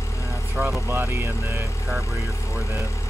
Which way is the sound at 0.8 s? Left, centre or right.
Right.